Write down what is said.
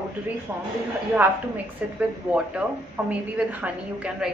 Powdery form. You have to mix it with water or maybe with honey. You can write.